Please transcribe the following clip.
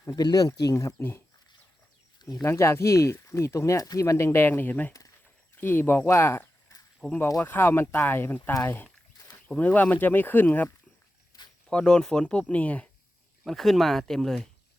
มันเป็นเรื่องจริงครับนี่ หลังจากที่นี่ตรงเนี้ยที่มันแดงๆนี่เห็นไหม ที่บอกว่า ผมบอกว่าข้าวมันตายมันตาย ผมนึกว่ามันจะไม่ขึ้นครับ พอโดนฝนปุ๊บนี่ไง มันขึ้นมาเต็มเลย